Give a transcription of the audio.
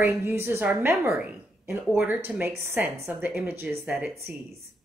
Brain uses our memory in order to make sense of the images that it sees.